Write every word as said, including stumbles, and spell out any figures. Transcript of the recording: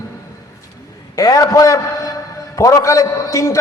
এরপরে পরকালে তিনটা।